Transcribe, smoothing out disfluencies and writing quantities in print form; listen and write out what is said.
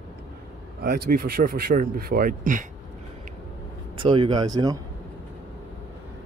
I like to be for sure before I tell you guys, you know.